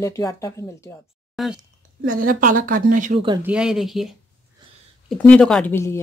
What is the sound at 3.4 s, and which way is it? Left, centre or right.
Speech, centre.